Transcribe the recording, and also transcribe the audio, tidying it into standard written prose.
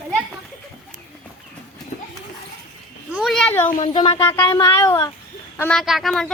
હું લ્યા જાઉં, મને તો મારા કાકા એમાં આવ્યો, મારા કાકા મને તો.